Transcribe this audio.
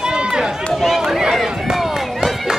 You got this, Jason. Right on it.